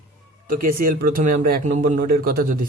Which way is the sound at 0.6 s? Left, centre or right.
Right.